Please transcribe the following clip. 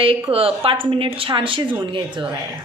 एक 5 मिनिट छान शिजवून घ्यायचं बघायला.